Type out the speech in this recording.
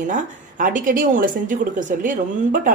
அடிக்கடி உங்களை செஞ்சு கொடுக்க சொல்லி ரொம்ப.